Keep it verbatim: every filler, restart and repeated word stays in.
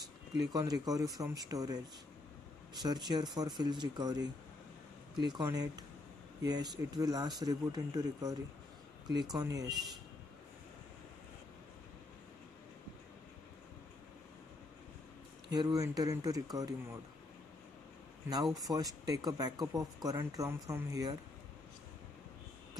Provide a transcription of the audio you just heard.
Click on recovery from storage. Search here for Philz Recovery. Click on it. Yes, it will ask reboot into recovery. Click on yes. Here we enter into recovery mode. Now first take a backup of current ROM from here.